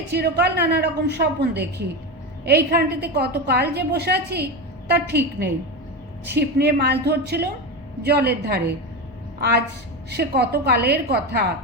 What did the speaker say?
চিরকাল নানা রকম স্বপন দেখি। এইখানটিতে কতকাল যে বসে আছি তার ঠিক নেই। ছিপ নিয়ে মাছ ধরছিলাম জলের ধারে, আজ সে কত কালের কথা।